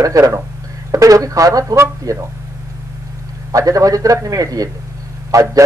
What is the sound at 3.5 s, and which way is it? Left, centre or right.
Speech, right.